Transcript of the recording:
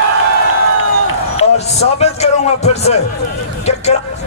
और साबित करूंगा फिर से कि।